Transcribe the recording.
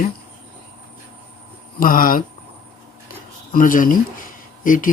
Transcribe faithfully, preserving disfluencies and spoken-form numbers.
ভাগ আমরা জানি এটি।